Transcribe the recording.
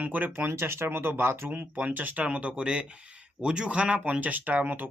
করে 50টার মতো বাথরুম, 50টার মতো করে অজুখানা, 50টার মতো।